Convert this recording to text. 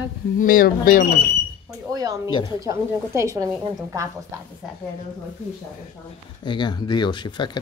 Miért bél? Hogy olyan, mint amikor te is valami, nem tudom, káposztát eszel például, vagy túlságosan. Igen, diósi fekete.